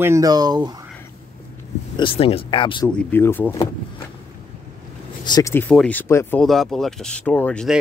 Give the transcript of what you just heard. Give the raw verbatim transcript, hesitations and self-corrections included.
Window. This thing is absolutely beautiful. sixty forty split, fold up, a little extra storage there.